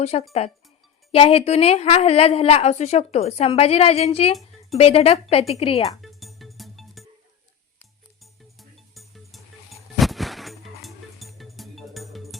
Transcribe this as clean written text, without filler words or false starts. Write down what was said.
शकतात. या हेतूने हा हल्ला झाला असू शकतो. संभाजीराजेंची बेधडक प्रतिक्रिया.